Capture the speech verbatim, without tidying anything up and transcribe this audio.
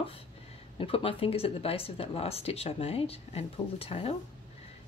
And put my fingers at the base of that last stitch I made and pull the tail.